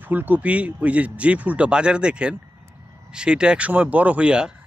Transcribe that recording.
ফুলকপি ওই যে যেই ফুলটা বাজারে দেখেন, সেটা এক সময় বড় হইয়া।